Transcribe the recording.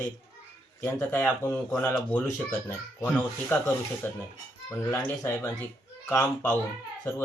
त्यांचं काय आपण कोणाला बोलू शकत नाही, कोणावर टीका करू शकत नाही, पण लांडे साहेबांची काम पाहून सर्व.